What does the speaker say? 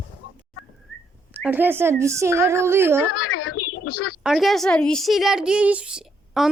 Arkadaşlar, bir şeyler oluyor. Arkadaşlar, bir şeyler diyor, hiçbir şey.